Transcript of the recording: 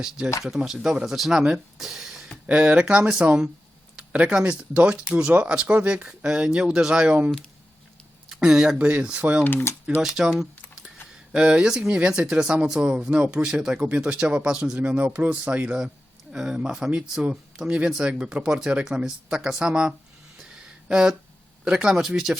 Gdzieś przetłumaczyć. Dobra, zaczynamy. Reklamy są. Reklam jest dość dużo, aczkolwiek nie uderzają jakby swoją ilością. Jest ich mniej więcej tyle samo, co w Neoplusie, tak objętościowo patrząc, ile miał Neoplus, a ile ma Famitsu, to mniej więcej jakby proporcja reklam jest taka sama. Reklamy oczywiście.